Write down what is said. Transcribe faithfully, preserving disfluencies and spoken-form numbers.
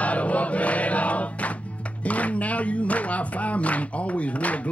And now you know our firemen always wear gloves.